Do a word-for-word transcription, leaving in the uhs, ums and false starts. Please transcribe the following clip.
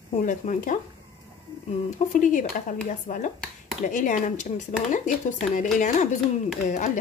ሁለት ማንኪያ። Hopefully ይሄ ይበቃታል ብዬ አስባለሁ። ለኤሊያናም ጭምር ስለሆነ የተወሰነ፣ ለኤሊያና ብዙም አለ።